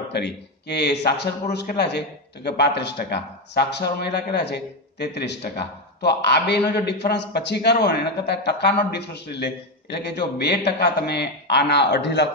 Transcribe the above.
કરી કે સાક્ષર પુરુષ કેટલા છે? તો કે 35%. સાક્ષર મહિલા કેટલા છે? 33%. તો આ બેનો જો ડિફરન્સ પછી કરવો ને એના કરતાં ટકાનો ડિફરન્સ લઈ લે, એટલે કે જો 2% તમે આના 2.5 લાખ.